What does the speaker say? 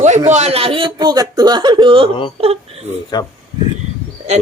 โอ้ย บ่ล่ะ คือปู่กับตัวรู้ อ๋อ นี่ครับ